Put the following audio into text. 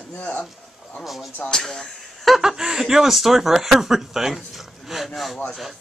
No, I remember one time though. You have a story for everything. No, watch. I was